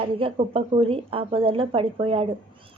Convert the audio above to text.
కుప్పకూలి ఆ పొదల్లో పడిపోయాడు.